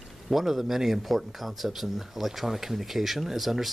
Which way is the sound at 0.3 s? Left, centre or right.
Centre.